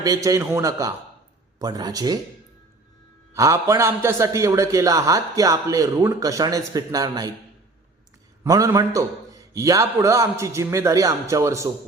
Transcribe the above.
बेचैन होऊ नका. पण राजे, आपण आमच्यासाठी एवढं केलं आहात की आपले ऋण कशानेच फिटणार नाहीत. म्हणून म्हणतो, यापुढं आमची जिम्मेदारी आमच्यावर सोपवा.